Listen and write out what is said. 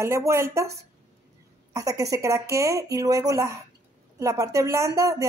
Darle vueltas hasta que se craquee y luego la parte blanda de